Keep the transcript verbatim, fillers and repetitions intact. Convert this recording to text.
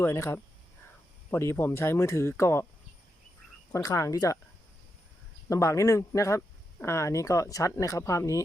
ด้วยนะครับ พอดีผมใช้มือถือก็ ค่อนข้างที่จะ ลำบากนิดนึงนะครับ อ่าอันนี้ก็ชัดนะครับภาพนี้